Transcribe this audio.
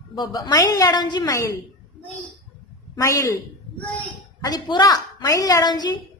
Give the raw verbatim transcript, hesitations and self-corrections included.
బొబ్బ. மயில் ஏடோஞ்சி? மயில், மயில். అది புறா. மயில் ஏடோஞ்சி?